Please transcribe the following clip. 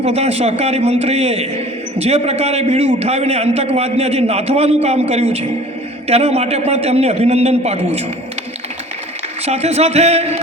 પ્રધાન સહકારી મંત્રીએ જે પ્રકારે બીડું ઉઠાવીને આતંકવાદને આજે નાથવાનું કામ કર્યું છે, તેના માટે પણ તેમને અભિનંદન પાઠવું છું. સાથે સાથે.